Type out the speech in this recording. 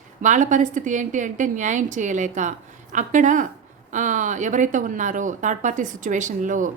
వాళ్ళ పరిస్థితి ఏంటి అంటే న్యాయం చేయలేక అక్కడ ఎవరైతే ఉన్నారో థర్డ్ పార్టీ సిచ్యువేషన్లో.